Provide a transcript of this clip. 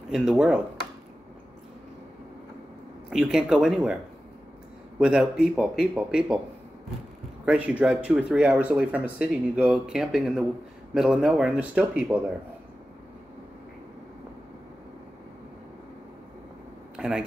In the world. You can't go anywhere without people, people, people. Christ, you drive 2 or 3 hours away from a city and you go camping in the middle of nowhere and there's still people there. And I